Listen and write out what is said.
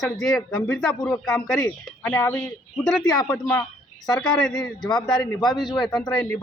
જે ગંભીરતાપૂર્વક કામ કરી અને આવી કુદરતી આફતમાં સરકારે જે જવાબદારી નિભાવવી જોઈએ, તંત્રએ.